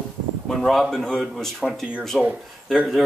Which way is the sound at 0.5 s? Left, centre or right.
Centre.